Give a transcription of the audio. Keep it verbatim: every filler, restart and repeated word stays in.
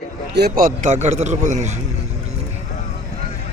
ఏ పద్ద కడతారు పది నిమిషం.